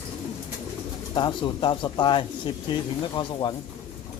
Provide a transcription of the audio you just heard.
ตามสูตรตามสไตล์ 10 ทีถึงนครสวรรค์